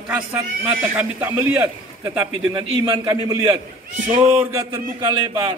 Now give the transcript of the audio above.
Kasat mata kami tak melihat, tetapi dengan iman kami melihat surga terbuka lebar.